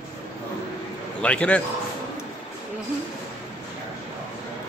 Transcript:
Liking it? Mm-hmm.